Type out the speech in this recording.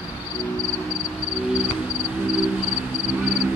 (no speech)